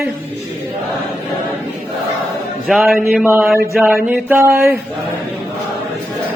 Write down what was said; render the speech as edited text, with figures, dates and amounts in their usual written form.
Jai Nimai, Jai Nitai.